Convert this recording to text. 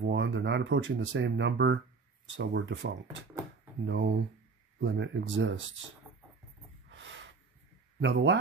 1. They're not approaching the same number, so we're defunct. No limit exists. Now the